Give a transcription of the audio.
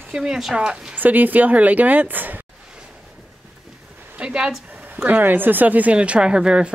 Give me a shot. So do you feel her ligaments? My dad's great. All right, so Sophie's going to try her very